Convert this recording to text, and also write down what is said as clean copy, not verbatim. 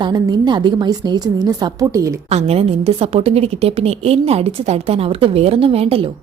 ആണ് നിന്നെ അധികമായി സ്നേഹിച്ച് നിന്നെ സപ്പോർട്ട് ചെയ്യല്. അങ്ങനെ നിന്റെ സപ്പോർട്ടും കൂടി കിട്ടിയ പിന്നെ എന്നെ അടിച്ചു താഴ്ത്താൻ അവർക്ക് വേറൊന്നും വേണ്ടല്ലോ.